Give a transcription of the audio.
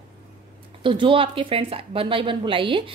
तो जो आपके friends one by one बुलाइए।